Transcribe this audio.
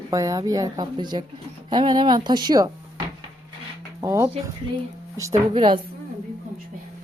Bayağı bir yer kaplayacak. Hemen hemen taşıyor. Hop. Çiçek küreği. İşte bu biraz. Büyük olmuş be.